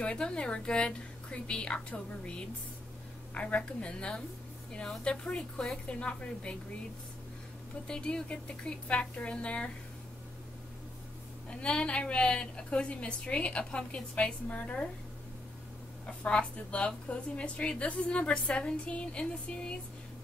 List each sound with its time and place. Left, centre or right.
0.0 s a woman's voice: centre
7.8 s a woman's voice: centre
11.6 s a woman's voice: centre
16.1 s a woman's voice: centre